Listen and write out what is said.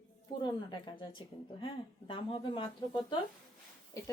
পুরোনোটা কাজ আছে কিন্তু। হ্যাঁ, দাম হবে মাত্র কত? এটা?